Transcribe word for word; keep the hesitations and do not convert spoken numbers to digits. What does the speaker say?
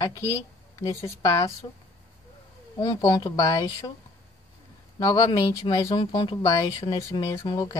Aqui nesse espaço, um ponto baixo, novamente mais um ponto baixo nesse mesmo lugar.